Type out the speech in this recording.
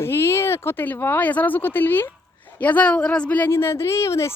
І Котельва. Я зараз у Котельві. Я зараз біля Ніни Андріївни.